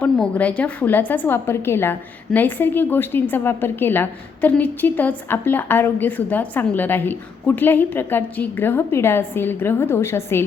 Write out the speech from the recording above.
आपण मोगऱ्याच्या फुलाचाच वापर केला, नैसर्गिक गोष्टींचा वापर केला तर निश्चितच आपलं आरोग्यसुद्धा चांगलं राहील. कुठल्याही प्रकारची ग्रहपीडा असेल, ग्रहदोष असेल.